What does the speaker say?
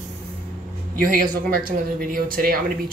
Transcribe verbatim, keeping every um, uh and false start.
Yo, hey guys, welcome back to another video. Today I'm gonna be